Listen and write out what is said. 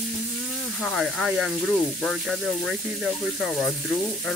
Hi, I am Gru. Drew.